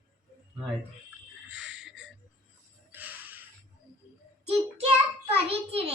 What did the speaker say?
ಆಯ್ತು. ಚಿಕ್ಕೆ ಪರಿಚಿದೆ.